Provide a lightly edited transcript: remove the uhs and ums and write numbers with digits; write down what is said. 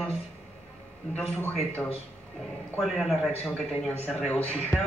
Dos sujetos, ¿cuál era la reacción que tenían? ¿Se regocijaban?